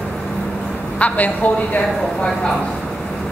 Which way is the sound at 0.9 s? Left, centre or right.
Left.